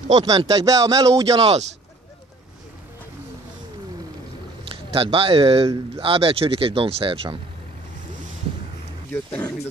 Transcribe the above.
Ott mentek be, a meló ugyanaz. Tehát Ábel Csődik és Don Sergeant. Jöttek ki, mint.